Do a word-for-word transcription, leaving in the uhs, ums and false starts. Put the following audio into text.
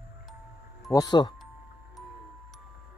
왔어.